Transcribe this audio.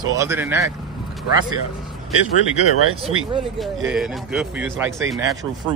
So other than that, gracias. It's really good, right? Sweet. It's really good. Yeah, and it's good for you. It's like, say, natural fruit.